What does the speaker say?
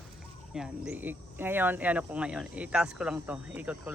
Yan. Ngayon, ano ko ngayon, itaas ko lang to. Ikot ko.